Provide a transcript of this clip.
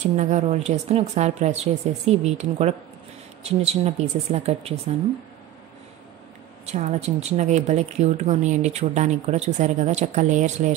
చిన్నగా రోల్ చేసుకుని ఒకసారి ప్రెస్ చేసేసి వీటిని కూడా చిన్న చిన్న పీసెస్లా కట్ చేశాను. చాలా చిన్న చిన్నగా భలే క్యూట్గా ఉన్నాయండి చూడడానికి కూడా. చూసారు కదా, చక్కగా లేయర్స్ లేయర్స్.